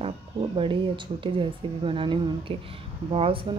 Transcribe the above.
आपको बड़े या छोटे जैसे भी बनाने हों उनके बॉल्स बना।